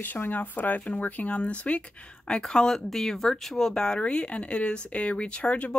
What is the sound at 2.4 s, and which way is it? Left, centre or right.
Speech, centre.